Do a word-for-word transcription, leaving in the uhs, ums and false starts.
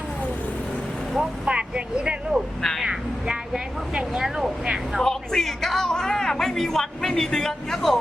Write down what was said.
พกบัตรอย่างนี้ได้ลูก ไหน เนี่ยยายยายพกอย่างเงี้ยลูกเนี่ย สองสี่เก้าห้าไม่มีวันไม่มีเดือนครับผม